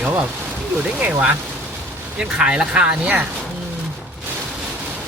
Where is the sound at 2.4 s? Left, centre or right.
Centre.